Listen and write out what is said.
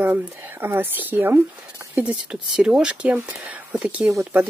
Схем. Как видите, тут сережки, вот такие вот.